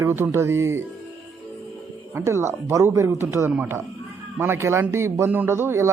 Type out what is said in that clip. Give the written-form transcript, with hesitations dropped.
పెరుగుతుంటుంది, అంటే బరువు పెరుగుతుంటుంది అనమాట. మనకు ఎలాంటి ఇబ్బంది ఉండదు.